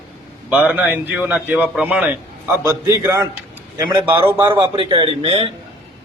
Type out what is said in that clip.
બહારના એનજીઓના કહેવા પ્રમાણે આ બધી ગ્રાન્ટ એમણે બારોબાર વાપરી કાઢી. મેં